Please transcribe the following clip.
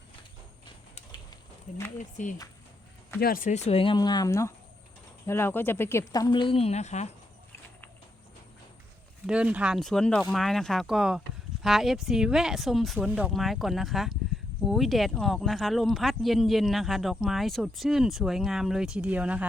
เห็นไหม FC ยอดสวยๆ งามๆเนาะ แล้วเราก็จะไปเก็บตำลึงนะคะ เดินผ่านสวนดอกไม้นะคะ ก็พา FC แวะชมสวนดอกไม้ก่อนนะคะอุ้ยแดดออกนะคะ ลมพัดเย็นๆนะคะ ดอกไม้สดชื่นสวยงามเลยทีเดียวนะคะ